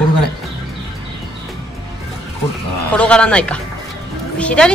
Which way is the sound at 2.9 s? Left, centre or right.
Centre.